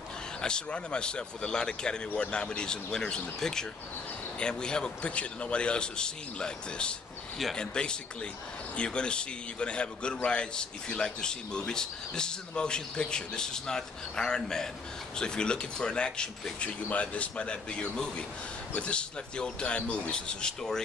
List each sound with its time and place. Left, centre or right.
0.4 s a man's voice: centre